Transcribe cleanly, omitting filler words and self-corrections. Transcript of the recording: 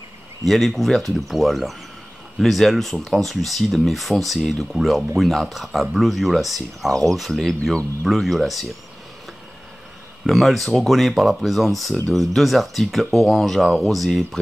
Et elle est couverte de poils. Les ailes sont translucides mais foncées, de couleur brunâtre à bleu violacé, à reflet bleu violacé. Le mâle se reconnaît par la présence de deux articles orange à rosé.